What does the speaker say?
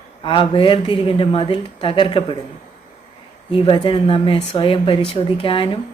ആ വേർതിരിവിന്റെ മതിൽ തകർക്കപ്പെടുന്നു. ഈ വചനം നമ്മെ സ്വയം പരിശോധിക്കാനും.